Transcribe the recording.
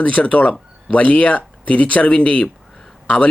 സംബന്ധിച്ചിടത്തോളം വലിയ തിരിച്ചറിവിന്റെയും.